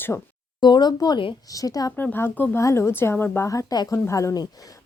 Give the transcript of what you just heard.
গৌরব বলে, সেটা আপনার ভাগ্য ভালো যে আমার বাঁ হাতটা এখন ভালো নেই।